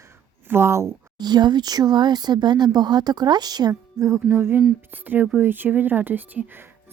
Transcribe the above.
Вау! Я відчуваю себе набагато краще, вигукнув він, підстрибуючи від радості.